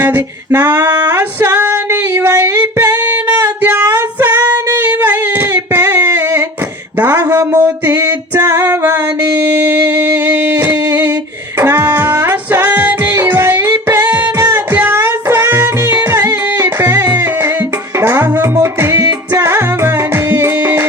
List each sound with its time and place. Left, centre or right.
0.0 s female singing: right
7.0 s a sound: right
11.6 s music: right
18.0 s music: right